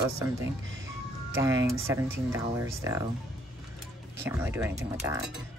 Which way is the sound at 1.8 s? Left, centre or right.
Centre.